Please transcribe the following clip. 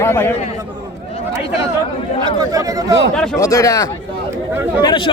কত এটা? 1300।